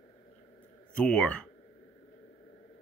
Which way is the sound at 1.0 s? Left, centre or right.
Centre.